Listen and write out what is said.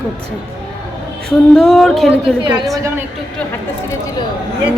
করছে, সুন্দর খেলু খেলু করছে। যখন একটু একটু হাঁটতে শিখেছিল।